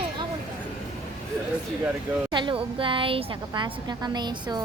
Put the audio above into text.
First you gotta go. Sa loob, guys, nakapasok na kami. So,